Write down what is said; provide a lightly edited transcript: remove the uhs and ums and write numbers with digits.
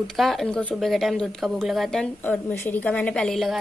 दूध का, इनको सुबह के टाइम दूध का भोग लगाते हैं और मिश्री का मैंने पहले ही लगा।